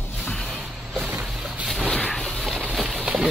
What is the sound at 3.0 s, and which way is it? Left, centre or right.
Boat, right.